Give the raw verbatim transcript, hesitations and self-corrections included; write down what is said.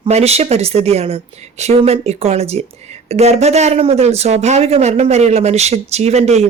മനുഷ്യ പരിസ്ഥിതിയാണ് human ecology. ഗർഭധാരണം മുതൽ സ്വാഭാവിക മരണം വരെയുള്ള മനുഷ്യ ജീവന്റെയും.